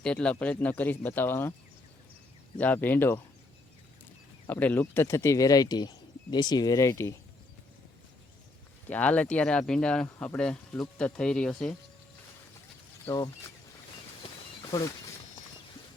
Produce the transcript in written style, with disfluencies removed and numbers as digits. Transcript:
તેટલા પ્રયત્ન કરીશ બતાવવાના. આ ભીંડો આપણે લુપ્ત થતી વેરાયટી, દેશી વેરાયટી, કે હાલ અત્યારે આ ભીંડા આપણે લુપ્ત થઈ રહ્યો છે. તો થોડુંક.